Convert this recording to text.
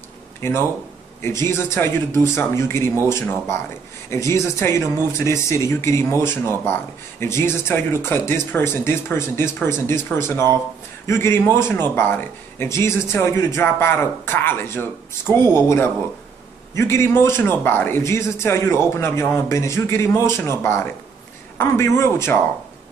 You know, if Jesus tell you to do something, you get emotional about it. If Jesus tell you to move to this city, you get emotional about it. If Jesus tell you to cut this person, this person, this person, this person off, you get emotional about it. If Jesus tell you to drop out of college or school or whatever, you get emotional about it. If Jesus tell you to open up your own business, you get emotional about it. I'm going to be real with y'all.